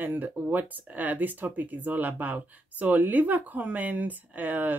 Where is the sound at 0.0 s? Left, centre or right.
Right.